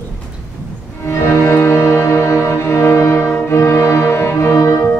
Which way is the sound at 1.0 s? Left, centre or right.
Left.